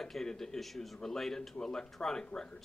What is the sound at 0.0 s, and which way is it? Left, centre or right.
Speech, centre.